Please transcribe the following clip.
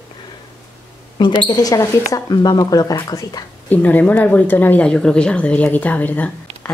Mientras que se echa la fiesta, vamos a colocar las cositas. Ignoremos el arbolito de Navidad, yo creo que ya lo debería quitar, ¿verdad?